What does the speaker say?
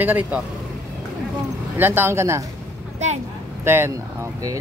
Halika rito. Ilan taon ka na? 10. 10. Okay.